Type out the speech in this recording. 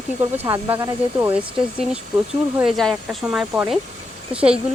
কী করবো, ছাদ বাগানে যেহেতু ওয়েস্টেজ জিনিস প্রচুর হয়ে যায় একটা সময় পরে, তো সেইগুলো।